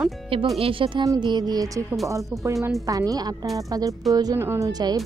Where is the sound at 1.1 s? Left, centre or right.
Right.